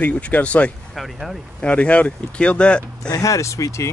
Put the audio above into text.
Pete, what you got to say? Howdy, howdy. Howdy, howdy. You killed that? I had a sweet tea.